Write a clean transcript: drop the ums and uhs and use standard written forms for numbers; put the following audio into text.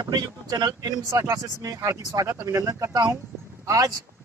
अपने YouTube channel N Mishra classes में हार्दिक स्वागत अभिनंदन करता हूं। आज।